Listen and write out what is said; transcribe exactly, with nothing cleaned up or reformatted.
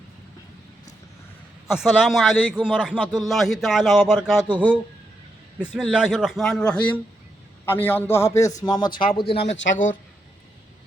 আসসালামু আলাইকুম রহমতুল্লাহি তাআলা ওবরকাতুহু। বিসমিল্লাহির রহমান রহিম। আমি অন্ধ হাফেজ মোহাম্মদ শাহাবুদ্দিন আহমেদ সাগর।